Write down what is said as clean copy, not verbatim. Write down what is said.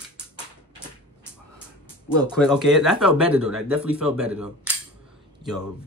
Real quick. Okay, that felt better though. That definitely felt better though. Yo,